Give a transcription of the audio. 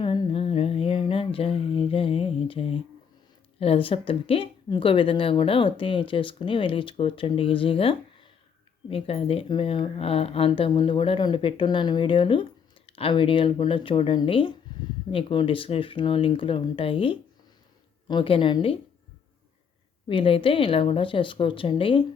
నారాయణ జయ జయ జయ. రథసప్తమికి ఇంకో విధంగా కూడా ఒత్తి చేసుకుని వెలిగించుకోవచ్చండి ఈజీగా. మీకు అదే అంతకుముందు కూడా 2 పెట్టున్నాను వీడియోలు, ఆ వీడియోలు కూడా చూడండి, మీకు డిస్క్రిప్షన్లో లింకులో ఉంటాయి. ఓకేనా అండి? వీలైతే ఇలా కూడా చేసుకోవచ్చండి.